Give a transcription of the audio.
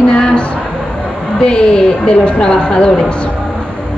De los trabajadores.